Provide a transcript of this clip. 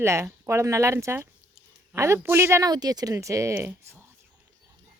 இல்லை, குழம்பு நல்லா இருந்துச்சா? அது புளி தானே ஊற்றி வச்சிருந்துச்சு.